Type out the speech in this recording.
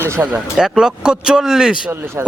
40,000। 1,40,000। 40,000।